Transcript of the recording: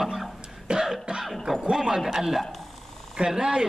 Ka koma ga Allah, ka raya.